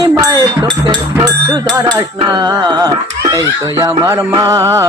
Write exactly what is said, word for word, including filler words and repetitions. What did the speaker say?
মায়ের চোখে অশ্রু ঝরাস না, এই তো আমার মা।